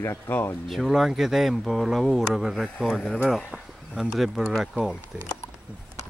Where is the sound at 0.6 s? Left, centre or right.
Centre.